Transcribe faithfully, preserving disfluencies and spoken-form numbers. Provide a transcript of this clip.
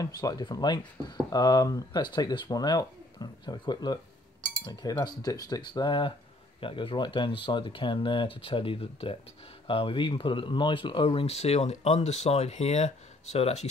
Slightly different length. Um, let's take this one out. Let's have a quick look. Okay, that's the dipsticks there. That goes right down inside the can there to tell you the depth. Uh, we've even put a little nice little O-ring seal on the underside here, so it actually